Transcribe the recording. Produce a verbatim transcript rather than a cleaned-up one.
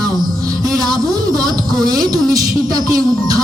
রাবণ বধ করে তুমি সীতাকে উদ্ধার।